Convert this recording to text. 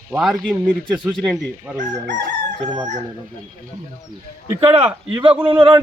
వారికి మీరు ఇచ్చే సూచన ఏంటి? వారు చెడు మార్గంలో ఇక్కడ యువకులు.